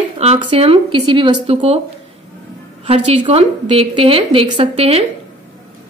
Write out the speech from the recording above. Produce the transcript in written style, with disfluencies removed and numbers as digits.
आंख से हम किसी भी वस्तु को, हर चीज को हम देखते हैं, देख सकते हैं।